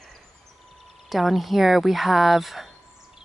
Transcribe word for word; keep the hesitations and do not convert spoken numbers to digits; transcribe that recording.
Down here we have